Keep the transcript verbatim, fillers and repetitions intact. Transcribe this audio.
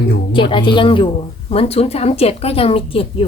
อยู่ เจ็ดอาจจะยังอยู่ เหมือนศูนย์สามเจ็ดก็ยังมีเจ็ดอยู่